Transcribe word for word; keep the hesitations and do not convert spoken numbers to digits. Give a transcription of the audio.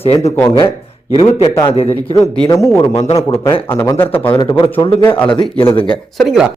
சேர்ந்துக்கோங்க. இருபத்தி எட்டாம் தேதி வரைக்கும் தினமும் ஒரு மந்திரம் கொடுப்பேன். அந்த மந்திரத்தை பதினெட்டு முறை சொல்லுங்க அல்லது எழுதுங்க. சரிங்களா?